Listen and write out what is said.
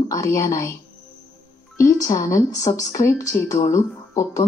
അറിയാനായി ഈ channel subscribe ചെയ്തോളൂ. ഒപ്പം.